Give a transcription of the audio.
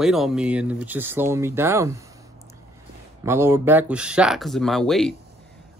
Weight on me, and it was just slowing me down. My lower back was shot because of my weight.